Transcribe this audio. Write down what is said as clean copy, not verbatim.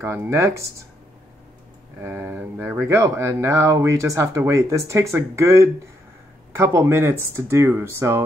On next, and there we go. And now we just have to wait. This takes a good couple minutes to do, so